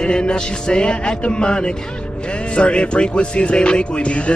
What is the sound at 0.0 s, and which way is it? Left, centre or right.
Music, left.